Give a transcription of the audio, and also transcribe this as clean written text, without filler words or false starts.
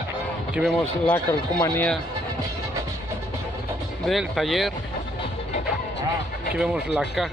Aquí vemos la calcomanía del taller. Aquí vemos la caja.